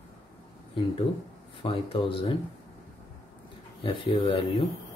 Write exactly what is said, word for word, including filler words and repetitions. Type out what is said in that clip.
Into five thousand F A value.